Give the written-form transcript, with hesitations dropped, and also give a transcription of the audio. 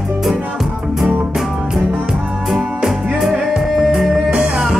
We no have no borderline. Yeah.